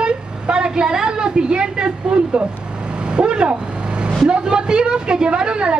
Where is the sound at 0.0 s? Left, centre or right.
Right.